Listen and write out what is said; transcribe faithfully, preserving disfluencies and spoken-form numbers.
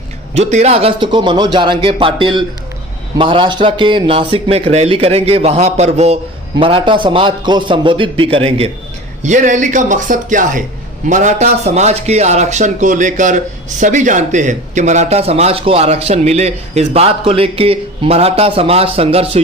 जो तेरह अगस्त को मनोज जारंगे पाटिल महाराष्ट्र के नासिक में एक रैली करेंगे, वहां पर वो मराठा समाज को संबोधित भी करेंगे। ये रैली का मकसद क्या है? मराठा समाज के आरक्षण को लेकर सभी जानते हैं कि मराठा समाज को आरक्षण मिले, इस बात को लेकर मराठा समाज संघर्ष।